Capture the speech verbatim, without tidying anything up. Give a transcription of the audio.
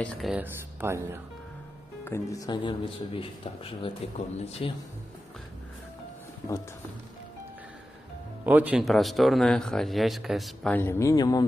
Хозяйская спальня. Кондиционер Mitsubishi также в этой комнате. Вот. Очень просторная хозяйская спальня. Минимум.